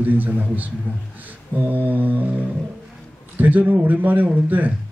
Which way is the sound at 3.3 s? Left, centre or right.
Right.